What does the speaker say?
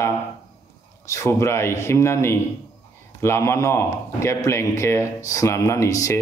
Subrai himnani lamano kepleng khe swnamnani se.